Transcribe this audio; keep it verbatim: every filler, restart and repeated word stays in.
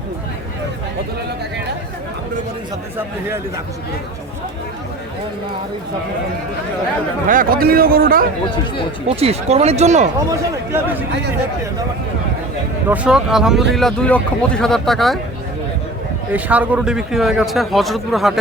ভাইয়া কত নিল গরুটা? পঁচিশ। কোরবানির জন্য? দর্শক আলহামদুলিল্লাহ দুই লক্ষ পঁচিশ হাজার টাকায় এই ষাঁড় গরুটি বিক্রি হয়ে গেছে হজরতপুর হাটে।